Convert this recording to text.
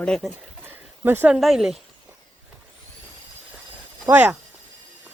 അവിടെയാണ്. ബസ് ഉണ്ടോ ഇല്ലേ? പോയാ?